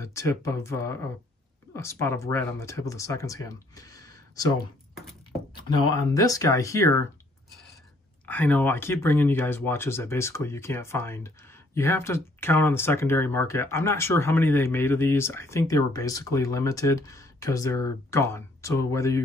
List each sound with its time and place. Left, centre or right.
0.0 s speech: centre
5.5 s a sound: centre
5.9 s speech: centre
8.3 s speech: centre